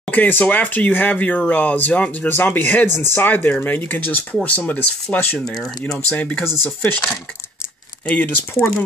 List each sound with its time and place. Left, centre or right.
0.1 s speech: left
6.4 s speech: left
6.8 s speech: left
8.1 s speech: left